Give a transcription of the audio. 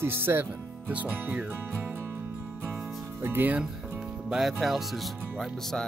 67, this one here. Again, the bathhouse is right beside.